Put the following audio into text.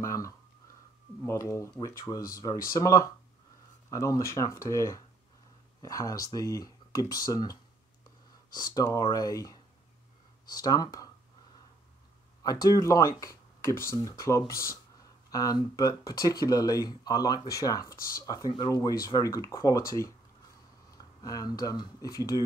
Man model, which was very similar. And on the shaft here it has the Gibson Star A stamp. I do like Gibson clubs, but particularly I like the shafts. I think they're always very good quality, and if you do